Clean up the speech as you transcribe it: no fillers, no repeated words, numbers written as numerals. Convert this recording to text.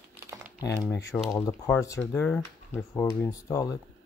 And make sure all the parts are there before we install it.